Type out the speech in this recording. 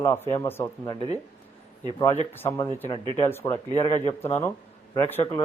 Famous అవుతుందండి ఇది. ఈ ప్రాజెక్ట్కి సంబంధించిన డీటెయిల్స్ కూడా క్లియర్గా చెప్తున్నాను ప్రేక్షకులు.